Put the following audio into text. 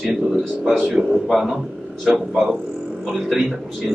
Del espacio urbano se ha ocupado por el 30%